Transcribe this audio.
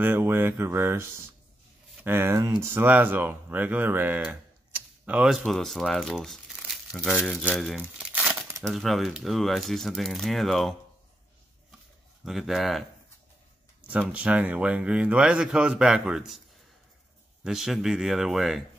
Litwick reverse. And Salazzle, regular rare. I always pull those Salazzles for Guardians Rising. Those are probably... Ooh, I see something in here though. Look at that. Something shiny, white and green. Why is the codes backwards? This should be the other way.